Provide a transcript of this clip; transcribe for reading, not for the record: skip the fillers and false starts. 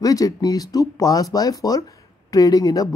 which it needs to pass by for trading in a